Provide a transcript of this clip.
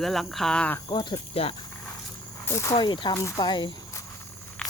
อหลังคาก็จะ ค่อยๆทำไป